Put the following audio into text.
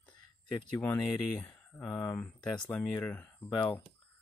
5180 Tesla meter Bell.